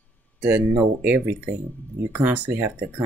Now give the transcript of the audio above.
to know everything. You constantly have to